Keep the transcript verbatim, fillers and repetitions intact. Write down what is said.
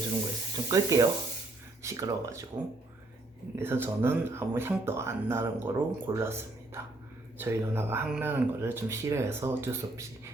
주는 거였어요. 좀 끌게요. 시끄러워가지고. 그래서 저는 아무 향도 안 나는 거로 골랐습니다. 저희 누나가 향 나는 거를 좀 싫어해서 어쩔 수 없이.